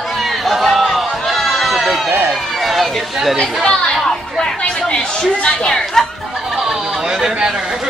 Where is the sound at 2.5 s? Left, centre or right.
Centre.